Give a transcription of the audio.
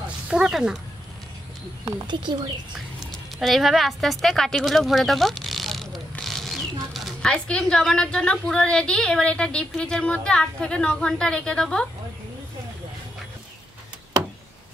পুরোটা না, ঠিকই ভরেছি। আর এইভাবে আস্তে আস্তে কাঠিগুলো ভরে দেবো। আইসক্রিম জমানোর জন্য পুরো রেডি। এবার এটা ডিপ ফ্রিজের মধ্যে 8 থেকে 9 ঘন্টা রেখে দেবো।